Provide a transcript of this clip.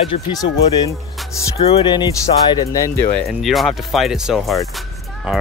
Your piece of wood in, screw it in each side, and then do it, and you don't have to fight it so hard. All